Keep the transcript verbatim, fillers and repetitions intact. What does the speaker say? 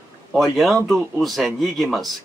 Olhando os enigmas.